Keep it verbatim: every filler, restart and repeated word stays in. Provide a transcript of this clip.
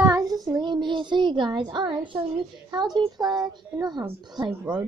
Guys, it's Liam here. So you guys, I'm showing you how to play, not how to play Roblox.